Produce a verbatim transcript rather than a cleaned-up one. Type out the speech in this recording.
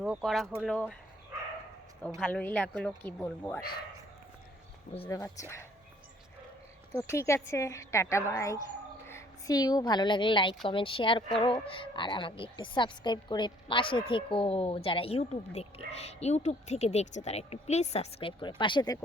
করা হলো, তো ভালোই লাগলো, কি বলবো আর, বুঝতে পারছো তো? ঠিক আছে, tata, by, C U. ভালো লাগলে like, comment, share করো, আর আমাকে একটু সাবস্ক্রাইব করে পাশে থেকো। যারা ইউটিউব দেখে ইউটিউব থেকে দেখছো তারা একটু প্লিজ সাবস্ক্রাইব করে পাশে থেকো।